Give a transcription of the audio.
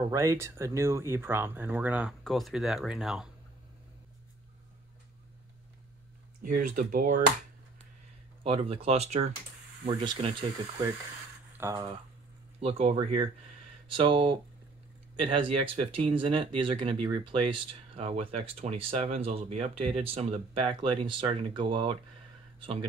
Write a new EEPROM, and we're gonna go through that right now. Here's the board out of the cluster. We're just gonna take a quick look over here. So it has the X15s in it. These are gonna be replaced with X27s. Those will be updated. Some of the backlighting is starting to go out, so I'm gonna